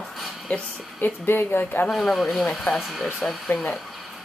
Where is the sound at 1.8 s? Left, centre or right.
Centre.